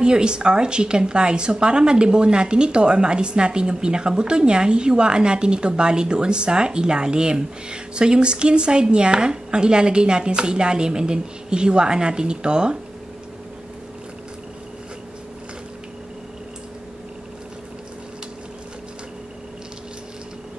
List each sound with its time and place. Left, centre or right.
0.0 s a woman's voice: right